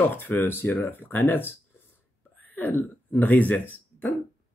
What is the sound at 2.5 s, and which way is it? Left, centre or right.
Speech, left.